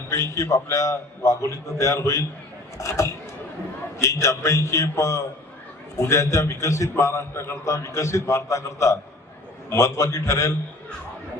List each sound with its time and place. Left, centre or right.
0.3 s a man's voice: left